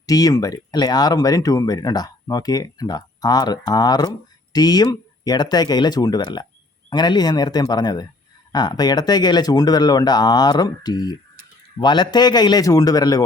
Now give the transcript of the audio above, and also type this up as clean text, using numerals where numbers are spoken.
ടിയും വരും അല്ലേ? ആറും വരും ടൂവും വരും. കണ്ടാ നോക്കി, കണ്ടാ ആറും ടിയും ഇടത്തെ കയ്യിലെ ചൂണ്ടുവിരല. അങ്ങനെയല്ലേ ഞാൻ നേരത്തെ പറഞ്ഞത്? അപ്പോൾ ഇടത്തെ കയ്യിലെ ചൂണ്ടുവിരൽ കൊണ്ട് ആറും ടിയും, വലത്തെ കയ്യിലെ ചൂണ്ടുവിരൽ.